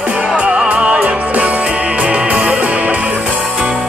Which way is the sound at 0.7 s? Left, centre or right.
Right.